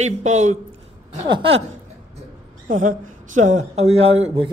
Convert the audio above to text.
Both. So we